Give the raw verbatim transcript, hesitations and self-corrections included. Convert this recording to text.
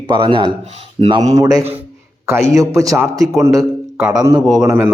പറഞ്ഞാൽ നമ്മുടെ കയ്യൊപ്പ് ചാർത്തിക്കൊണ്ട് കടന്നു പോകണമെന്നാണ്.